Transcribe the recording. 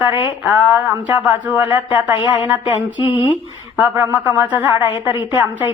प्रकारे आमच्या बाजूवाल्या त्या ताई आहे ना, त्यांचीही ब्रह्मकमळचं झाड आहे. तर इथे आमच्या.